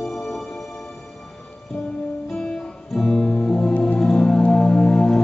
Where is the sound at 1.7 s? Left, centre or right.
Left.